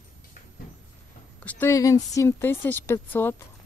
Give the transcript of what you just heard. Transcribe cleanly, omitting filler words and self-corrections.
Коштує він 7500.